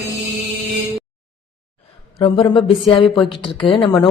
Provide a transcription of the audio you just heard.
ரொம்ப ரொம்ப பிஸியாகவே போய்கிட்டு இருக்கு. நம்ம.